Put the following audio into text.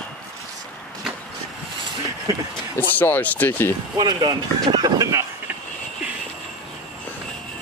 It's so sticky. One and done. No.